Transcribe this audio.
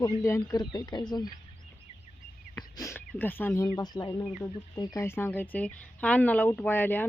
कोण ध्यान करतंय काय जण. घसा नेन बसलाय, नरडं दुखतंय, काय सांगायचंय. हा अण्णाला उठवाय आले.